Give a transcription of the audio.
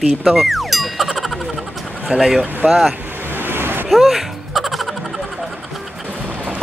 Tito. Sa layo pa.